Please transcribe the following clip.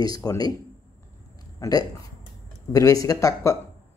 తీసుకోండి. అంటే బేసిక్గా తక్కువ.